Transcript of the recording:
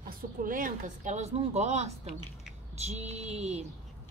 As suculentas, elas não gostam de